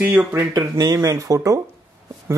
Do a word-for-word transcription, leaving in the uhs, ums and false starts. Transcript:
See your printer name and photo.